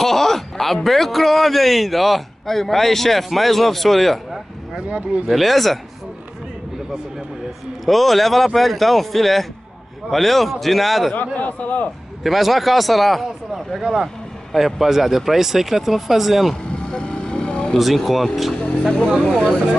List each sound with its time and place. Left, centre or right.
0.0 s a man's voice: centre
4.7 s speech: right
5.3 s a man's voice: centre
7.8 s a man's voice: centre
11.3 s a man's voice: left
12.2 s a man's voice: centre
16.9 s vehicle: centre
17.7 s a man's voice: centre